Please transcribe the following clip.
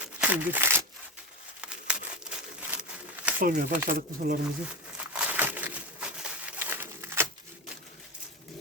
Şimdi soymaya başladık mısırlarımızı.